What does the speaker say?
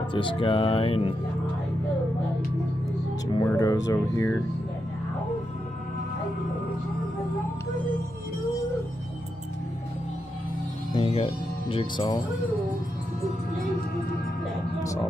This guy and some weirdos over here. Then you got Jigsaw. Saw.